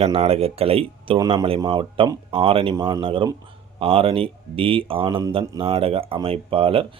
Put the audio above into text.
நாடகக்கலை, திருவண்ணாமலை மாவட்டம் ஆரணி மாநகரம், ஆரணி டி. ஆனந்தன் நாடக அமைப்பாளர்.